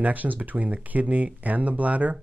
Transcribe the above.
Connections between the kidney and the bladder.